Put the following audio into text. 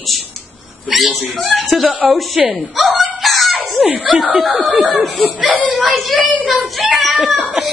To the ocean. Oh my gosh! This is my dream come true!